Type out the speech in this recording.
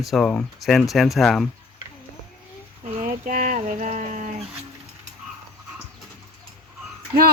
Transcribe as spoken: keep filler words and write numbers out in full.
สองแสนแสนสาม ไปแล้วจ้า บ๊ายบาย